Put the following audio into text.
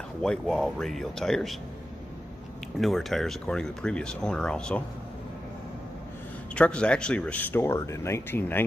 Whitewall radial tires. Newer tires according to the previous owner also. This truck was actually restored in